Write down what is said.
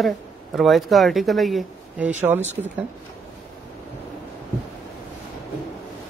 है, रवायत का आर्टिकल है ये शॉल इसकी दिखाएं।